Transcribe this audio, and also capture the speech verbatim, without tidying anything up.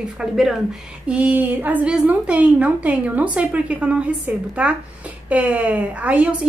Que ficar liberando. E às vezes não tem, não tem. Eu não sei por que que eu não recebo, tá? É, aí eu,